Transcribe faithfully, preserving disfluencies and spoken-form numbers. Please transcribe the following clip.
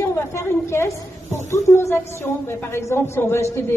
On va faire une caisse pour toutes nos actions. Ben, par exemple, si on veut acheter des